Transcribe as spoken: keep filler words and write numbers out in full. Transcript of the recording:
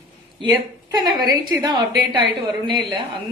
எத்தனை வெரைட்டி தான் அப்டேட் ஆயிட்டு வரும்னே இல்ல. அந்த.